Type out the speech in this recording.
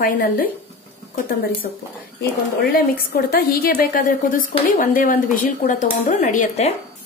Finally ಕೊತ್ತಂಬರಿ ಸೊಪ್ಪು. ಈಗ ಒಂದು ಒಳ್ಳೆ ಮಿಕ್ಸ್ ಕೊಡ್ತಾ ಹೀಗೆ ಬೇಕಾದ್ರೆ ಕುದಿಸ್ಕೊಳ್ಳಿ, ಒಂದೇ ಒಂದು ವಿಜಿಲ್ ಕೂಡ ತಗೊಂಡ್ರು ನಡೆಯುತ್ತೆ.